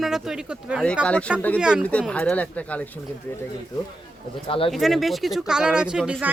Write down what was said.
আপনারা তৈরি করতে পারবেন। আর এই কালেকশনটা কিন্তু এমনিতে ভাইরাল একটা কালেকশন কিন্তু এটা কিন্তু। কালার এখানে বেশ কিছু কালার আছে, ডিজাইন।